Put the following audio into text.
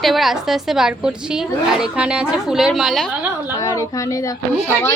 এবার আস্তে আস্তে বার করছি। আর এখানে আছে ফুলের মালা, আর এখানে দেখো সবাই।